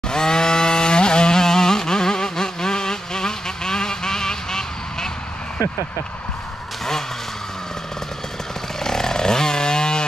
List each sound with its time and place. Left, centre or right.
0.1 s vehicle: centre
8.8 s chainsaw: centre